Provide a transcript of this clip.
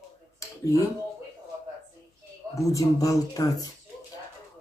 И будем болтать.